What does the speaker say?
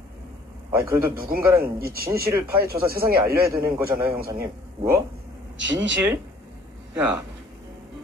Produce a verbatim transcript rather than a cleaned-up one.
아니, 그래도 누군가는 이 진실을 파헤쳐서 세상에 알려야 되는 거잖아요, 형사님. 뭐? 진실? 야.